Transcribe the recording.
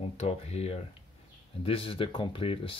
On top here. And this is the complete